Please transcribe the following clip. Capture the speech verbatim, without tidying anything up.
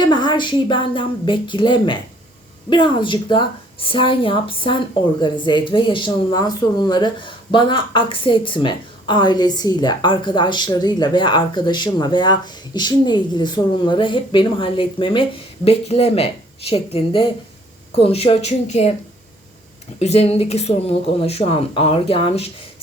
Her şeyi benden bekleme. Birazcık da sen yap, sen organize et ve yaşanılan sorunları bana aksetme. Ailesiyle, arkadaşlarıyla veya arkadaşınla veya işinle ilgili sorunları hep benim halletmemi bekleme şeklinde konuşuyor. Çünkü üzerindeki sorumluluk ona şu an ağır gelmiş.